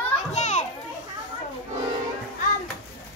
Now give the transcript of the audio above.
Yes.